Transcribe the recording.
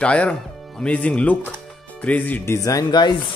Tyre, amazing look, crazy design guys.